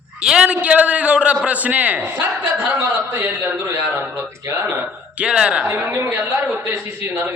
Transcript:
ಏನ್ ಕೇಳಿದ್ರಿ ಗೌಡ್ರ ಪ್ರಶ್ನೆ? ಸತ್ಯ ಧರ್ಮ ರಥ ಎಲ್ಲಿ ಅಂದ್ರು ಯಾರು ಅಂದ್ರು ಅಂತ ಕೇಳೋಣ. ಕೇಳ್ಯಾರ. ನಿಮ್ಗೆಲ್ಲಾರು ಉದ್ದೇಶಿಸಿ ನನಗೆ.